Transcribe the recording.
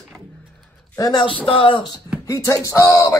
And now Styles, he takes, oh my